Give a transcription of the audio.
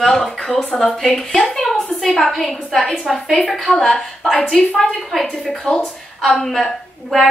Well, of course I love pink. The other thing I wanted to say about pink was that it's my favourite colour, but I do find it quite difficult wearing.